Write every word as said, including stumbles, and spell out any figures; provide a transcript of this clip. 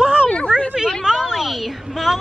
Whoa, Ruby, Molly, Molly.